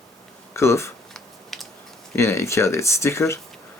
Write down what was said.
Kılıf. Yine iki adet sticker.